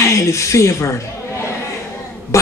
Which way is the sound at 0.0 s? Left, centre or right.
Left.